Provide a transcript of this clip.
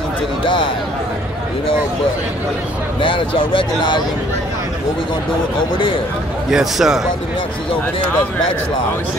Until he died, you know, but now that y'all recognize him, what we gonna do over there? Yes, sir. What about the youngsters over there that's backsliding?